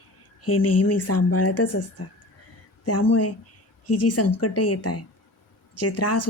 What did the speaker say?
हे नेहमी सांभाळतच असतात. त्यामुळे ही जी संकटं येत आहेत, जे त्रास.